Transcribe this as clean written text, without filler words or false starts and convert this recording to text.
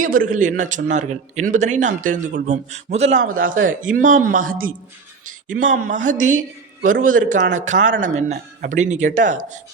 அவர்கள் என்ன சொன்னார்கள் என்பதனை நாம் தெரிந்து கொள்வோம். முதலாவதாக இமாம் மஹதி. இமாம் மஹதி வருவதற்கான காரணம் என்ன அப்படின்னு கேட்டால்,